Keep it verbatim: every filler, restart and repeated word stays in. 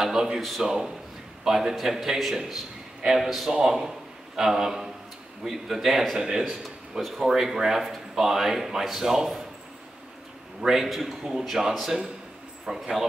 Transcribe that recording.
I Love You So by The Temptations. And the song, um, we, the dance that is, was choreographed by myself, Ray Too Cool Johnson from California.